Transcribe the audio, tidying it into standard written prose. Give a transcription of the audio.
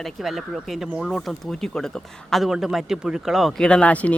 ഇടയ്ക്ക് വല്ലപ്പോഴൊക്കെ ഇതിൻ്റെ മുകളിലോട്ടും തൂറ്റി കൊടുക്കും. അതുകൊണ്ട് മറ്റ് പുഴുക്കളോ കീടനാശിനിയോ.